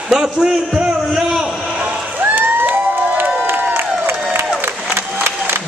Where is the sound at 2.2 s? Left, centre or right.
Right.